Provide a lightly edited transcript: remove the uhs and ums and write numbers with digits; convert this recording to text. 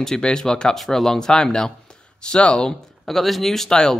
Two baseball caps for a long time now. So, I've got this new style.